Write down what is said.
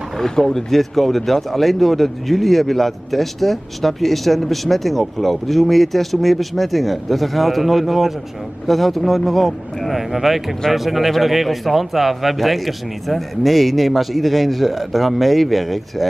Code dit, code dat. Alleen doordat jullie hebben laten testen, snap je, is er een besmetting opgelopen. Dus hoe meer je test, hoe meer besmettingen. Dat houdt toch nooit meer op? Dat is ook zo. Dat houdt toch nooit meer op? Nee, maar wij zijn alleen voor de regels te handhaven. Wij bedenken ze niet, hè? Nee, maar als iedereen eraan meewerkt.